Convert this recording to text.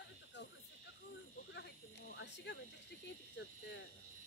とかせっかくお風呂入っても足がめちゃくちゃ冷えてきちゃって。